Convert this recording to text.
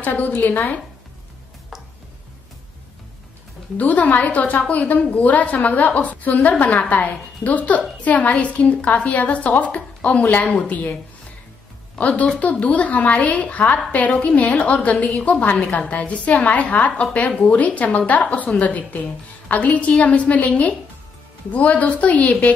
कच्चा दूध लेना है। दूध हमारी त्वचा को एकदम गोरा, चमकदार और सुंदर बनाता है। दोस्तों, इससे हमारी स्किन काफी ज्यादा सॉफ्ट और मुलायम होती है। और दोस्तों, दूध हमारे हाथ पैरों की मैल और गंदगी को बाहर निकालता है, जिससे हमारे हाथ और पैर गोरे, चमकदार और सुंदर दिखते हैं। अगली चीज हम इसमें लेंगे वो है दोस्तों ये।